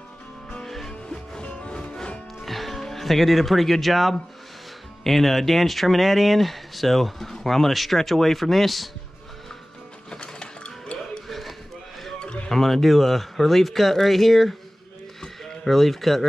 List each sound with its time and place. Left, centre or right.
0.7 s music: centre
1.0 s music: left
2.4 s speech: centre
10.1 s livestock: left
11.2 s a sound: centre
12.4 s speech: centre